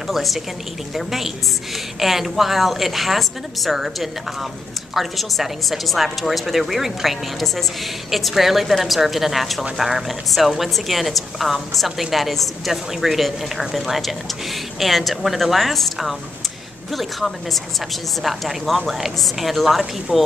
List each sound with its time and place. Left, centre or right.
0.1 s a woman's voice: centre